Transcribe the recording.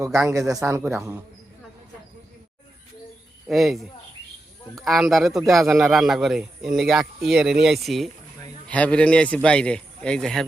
গাঙ্গে যে স্নান করে হুম। এই যে আন্দারে তো দেখা যায় না রান্না করে, এদিকে ইয়েরে নিয়ে আইছি, হ্যাবিরে নিয়ে আইছি বাইরে। এই যে।